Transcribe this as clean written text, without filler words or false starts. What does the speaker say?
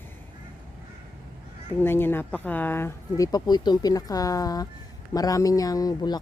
Tingnan niyo, napaka, hindi pa po itong pinaka marami niyang bulak.